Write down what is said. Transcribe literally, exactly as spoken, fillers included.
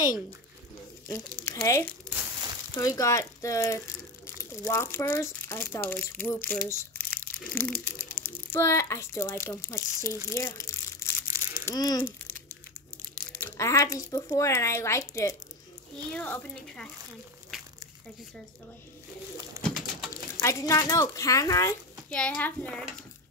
Okay. So we got the Whoppers. I thought it was Whoopers. But I still like them. Let's see here. Mmm. I had these before and I liked it. Can you open the trash can? I just throw this away. I did not know. Can I? Yeah, I have nerds.